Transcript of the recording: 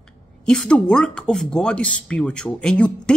If the work of God is spiritual and you